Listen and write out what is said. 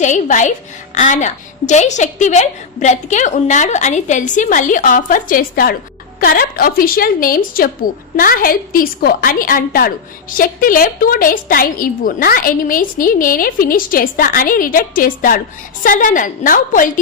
జై వైఫ్ ఆనా. జై శక్తివేల్ బ్రతికే ఉన్నాడు అని తెలిసి మళ్ళీ ఆఫర్ చేస్తాడు. Corrupt official names చెప్పు, నా హెల్ప్ తీసుకో అని అంటాడు. శక్తివేల్ 2 డేస్ టైం ఇవ్వు, నా ఎనిమీస్ ని నేనే ఫినిష్ చేస్తా అని రిజెక్ట్ చేస్తాడు. సదానంద్ now.